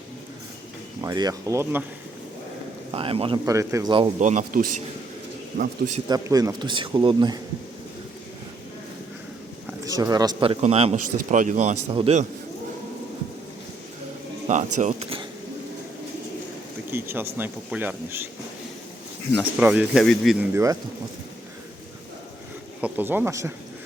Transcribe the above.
Марія Холодна. А і можемо перейти в зал до Нафтусі. Нафтусі теплої, Нафтусі холодної. А ще раз переконаємо, що це справді 12 година. А, це от такий час найпопулярніший. Насправді для відвідин бювету. От. Фотозона ще.